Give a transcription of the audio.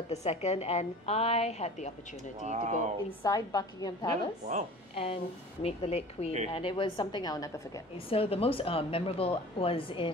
II, and I had the opportunity to go inside Buckingham Palace and meet the late Queen, and it was something I'll never forget. So the most memorable was in